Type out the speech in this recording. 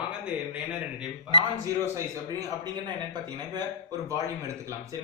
வாங்க இந்த என்ன ரெண்டு டைம் நான் ஜீரோ சைஸ் அப்படிங்கிறத என்னன்னு பார்த்தீங்கன்னா, இப்போ ஒரு வால்யூம் எடுத்துக்கலாம். சரி.